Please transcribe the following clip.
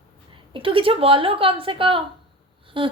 একটু কিছু বলো কমসে কম।